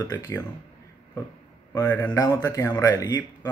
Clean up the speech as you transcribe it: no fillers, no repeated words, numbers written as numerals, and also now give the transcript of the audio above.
Tick ചെയ്യുന്നു. അപ്പോൾ രണ്ടാമത്തെ ക്യാമറയിൽ ഈ